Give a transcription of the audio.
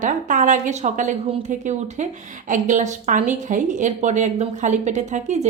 তার আগে সকালে ঘুম থেকে উঠে এক গ্লাস পানি খাই, এরপরে একদম খালি পেটে থাকি। যে।